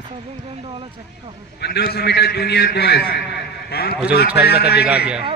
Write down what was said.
1500 metre junior boys. वो जो उछल रहा था दिखा गया।